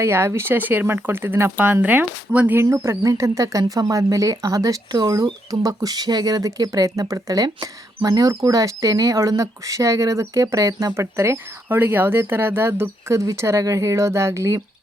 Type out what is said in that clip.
ಯಾವ ವಿಷಯ ಶೇರ್ ಮಾಡ್ಕೊಳ್ತಿದ್ದೀನಪ್ಪ ಅಂದರೆ, ಒಂದು ಹೆಣ್ಣು ಪ್ರೆಗ್ನೆಂಟ್ ಅಂತ ಕನ್ಫರ್ಮ್ ಆದಮೇಲೆ ಆದಷ್ಟು ಅವಳು ತುಂಬ ಖುಷಿಯಾಗಿರೋದಕ್ಕೆ ಪ್ರಯತ್ನ ಪಡ್ತಾಳೆ. ಮನೆಯವ್ರು ಕೂಡ ಅಷ್ಟೇ ಅವಳನ್ನು ಖುಷಿಯಾಗಿರೋದಕ್ಕೆ ಪ್ರಯತ್ನ ಪಡ್ತಾರೆ. ಅವಳಿಗೆ ಯಾವುದೇ ಥರದ ದುಃಖದ ವಿಚಾರಗಳು ಹೇಳೋದಾಗಲಿ.